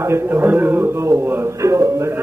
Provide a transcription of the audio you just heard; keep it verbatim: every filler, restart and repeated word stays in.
Skip to Lou. Those old uh, skillet.